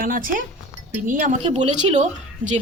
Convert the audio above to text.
আছে, তিনি আমাকে বলেছিল যে।